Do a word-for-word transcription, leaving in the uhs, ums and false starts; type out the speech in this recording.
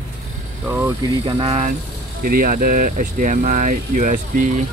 So kiri kanan, kiri ada H D M I, U S B.